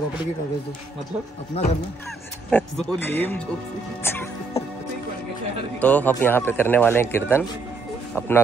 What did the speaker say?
मतलब अपना करना। तो हम यहाँ पे करने वाले हैं कीर्तन। अपना।